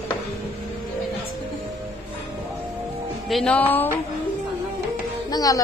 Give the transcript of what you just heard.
Deino. Nang a la.